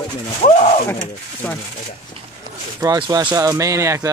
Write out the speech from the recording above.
Okay, that's fine. Frog splash, uh-oh, Maniac though.